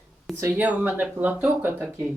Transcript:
Це є в мене платок такий.